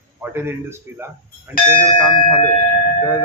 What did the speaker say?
Hotel इंडस्ट्रीला आणि ते जर काम झालं तर.